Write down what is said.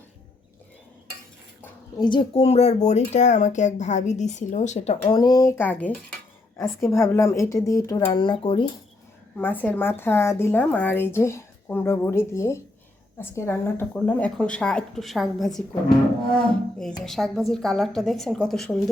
এই যে কুমড়ার বড়িটা আমাকে এক ভাবি দিছিল, সেটা অনেক আগে। আজকে ভাবলাম এটা দিয়ে একটু রান্না করি। মাছের মাথা দিলাম আর এই যে কুমড়ো বড়ি দিয়ে আজকে রান্নাটা করলাম। এখন একটু শাক ভাজি করব। এই যে শাক ভাজির কালারটা দেখছেন কত সুন্দর।